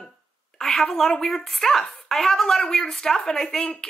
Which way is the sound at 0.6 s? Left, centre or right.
Centre.